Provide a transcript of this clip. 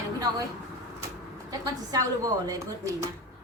พี่น้องเอ้ย จักมันสิเศร้าหรือบ่เลยเบิดนี่นะ